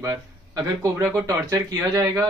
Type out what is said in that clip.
बार अगर कोबरा को टॉर्चर किया जाएगा।